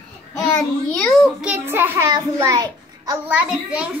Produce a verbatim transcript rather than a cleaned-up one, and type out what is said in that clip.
And you get to have like a lot of things.